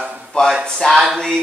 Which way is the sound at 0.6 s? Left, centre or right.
Centre.